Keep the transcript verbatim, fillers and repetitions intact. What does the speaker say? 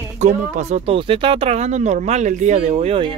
¿Cómo pasó todo? Usted estaba trabajando normal el día de hoy, hoy.